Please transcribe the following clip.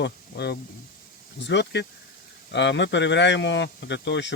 Зльотки ми перевіряємо для того, щоб.